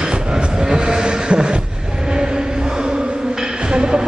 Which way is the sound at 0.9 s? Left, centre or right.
Right.